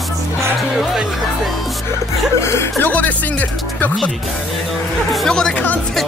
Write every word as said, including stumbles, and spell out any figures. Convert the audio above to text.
横で死んでる。横で横で完全。